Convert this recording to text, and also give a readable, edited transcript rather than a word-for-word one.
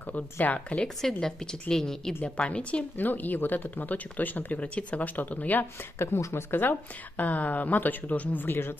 Для коллекции, для впечатлений и для памяти. Ну и вот этот моточек точно превратится во что-то. Но я, как муж мой сказал, моточек должен вылежаться.